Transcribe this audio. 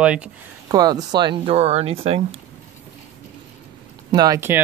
Like, go out the sliding door or anything. No, I can't.